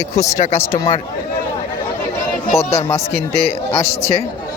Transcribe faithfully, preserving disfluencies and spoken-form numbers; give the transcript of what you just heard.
খুচরা কাস্টমার পদ্মার মাছ কিনতে আসছে।